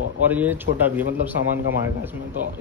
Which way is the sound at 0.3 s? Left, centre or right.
Centre.